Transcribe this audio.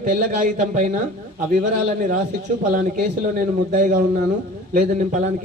తెల్ల కాగితం పైన ఆ వివరాలన్నీ రాసిచ్చు, పలాని కేసులో నేను ముద్దాయిగా ఉన్నాను, లేదా నేను పలాని.